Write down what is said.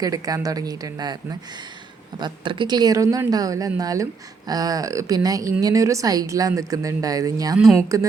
എടുക്കാൻ തുടങ്ങിയിട്ടുണ്ടായിരുന്നു. അപ്പോൾ അത്രയ്ക്ക് ക്ലിയർ ഒന്നും ഉണ്ടാവില്ല, എന്നാലും പിന്നെ ഇങ്ങനെ ഒരു സൈഡിലാണ് നിൽക്കുന്നുണ്ടായത്. ഞാൻ നോക്കുന്നത്.